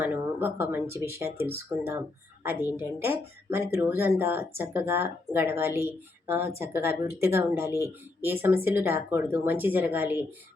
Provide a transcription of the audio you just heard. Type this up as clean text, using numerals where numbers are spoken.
మనం ఒక మంచి విషయాన్ని తెలుసుకుందాం. అదేంటంటే మనకి రోజంతా చక్కగా గడవాలి, చక్కగా అభివృద్ధిగా ఉండాలి, ఏ సమస్యలు రాకూడదు, మంచి జరగాలి.